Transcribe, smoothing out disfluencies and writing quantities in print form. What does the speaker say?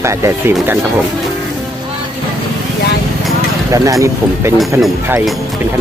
8 แดด 4เหมือนกันครับผม ด้านหน้านี้ผมเป็นขนมไทยเป็นข